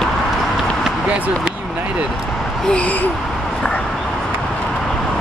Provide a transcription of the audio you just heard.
You guys are reunited.